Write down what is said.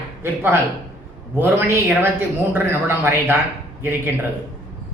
பிற்பகல் 1:23 வரை தான் இருக்கின்றது.